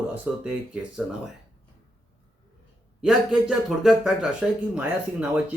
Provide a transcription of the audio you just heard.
असं ते केसचं नाव आहे. या केसच्या थोडक्यात फॅक्ट अशा आहे की माया सिंग नावाची.